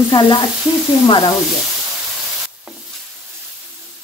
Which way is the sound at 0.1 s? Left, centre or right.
Left.